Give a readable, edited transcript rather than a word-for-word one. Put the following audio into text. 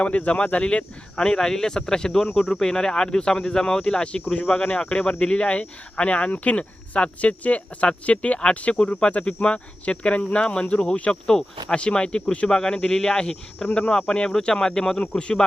जमा झालेले आहेत आणि राहिलेले 1702 कोटी रुपये येणाऱ्या 8 दिवसामध्ये जमा होतील, अशी कृषी विभागाने आकडेवारी दिलेली आहे. आणि आणखीन 700 ते 800 कोटी रुपयाचा पीक विमा शेतकऱ्यांना मंजूर होऊ शकतो, अशी माहिती कृषी विभागाने दिलेली आहे. तर मित्रांनो, आपण या व्हिडिओच्या माध्यमातून कृषी विभाग.